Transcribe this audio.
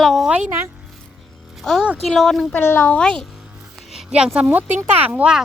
100นะ เออ กิโลหนึ่งเป็น100อย่างสมมติติ้งต่างว่า